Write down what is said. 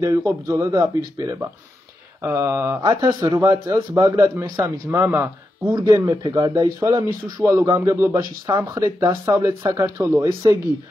იყო ბრძოლა და დაპირისპირება. 1008 წელს ბაგრატ მესამის მამა გურგენ მეფე გარდაიცვალა, მის უშუალო გამგებლობაში სამხრეთ-დასავლეთ საქართველო, ესე იგი.